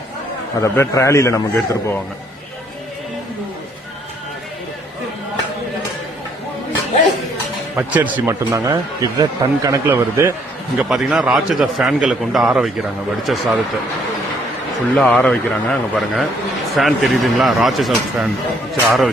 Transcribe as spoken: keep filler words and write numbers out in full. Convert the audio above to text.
அதை அப்படியே ட்ராலியில நமக்கு எடுத்துட்டு போவாங்க. பச்சரிசி மட்டும்தாங்க, கிட்டத்தட்ட டன் கணக்குல வருது. இங்க பாத்தீங்கன்னா ராட்சத ஃபேன்களை கொண்டு ஆற வைக்கிறாங்க. வடிச்ச சாதத்தை ஃபுல்லா ஆற வைக்கிறாங்க. அங்க பாருங்க, ஃபேன் தெரியுதுங்களா? ராட்சச ஃபேன் வச்சு ஆற.